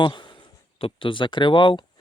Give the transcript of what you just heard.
Тобто закривав.